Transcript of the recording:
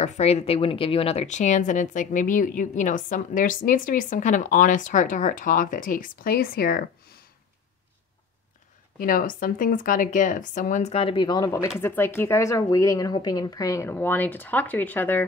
Afraid that they wouldn't give you another chance. And it's like maybe you know, there's needs to be some kind of honest heart-to-heart talk that takes place here. You know, something's got to give. Someone's got to be vulnerable, because it's like you guys are waiting and hoping and praying and wanting to talk to each other.